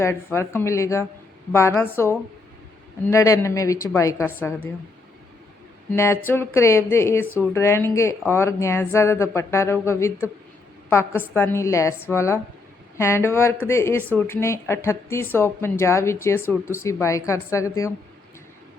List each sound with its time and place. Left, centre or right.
0.0 s a woman's voice: centre
5.9 s a woman's voice: centre